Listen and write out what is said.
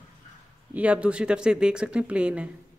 ये आप दूसरी तरफ से देख सकते हैं, प्लेन है।